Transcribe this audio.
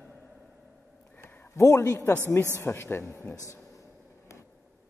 Wo liegt das Missverständnis?